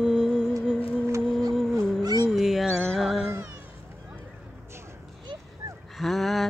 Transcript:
Hallelujah.